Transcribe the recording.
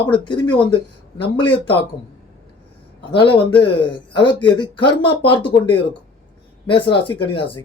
திரும்பி வந்து நம்மளே தாக்கும். அதனால் வந்து அதற்கு எது கர்மா பார்த்து கொண்டே இருக்கும் மேசராசி கன்னிராசி.